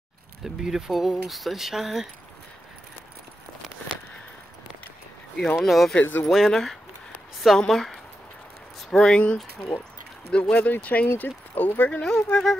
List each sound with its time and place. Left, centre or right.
0.4 s speech: centre
5.6 s speech: centre
5.9 s speech: left
6.2 s speech: centre
8.9 s speech: centre; by 11.7 s left
11.9 s speech: centre